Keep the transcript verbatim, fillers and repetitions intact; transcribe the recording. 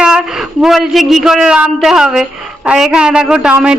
বলছে কি করে রাঁধতে হবে। আর এখানে দেখো টমেটো।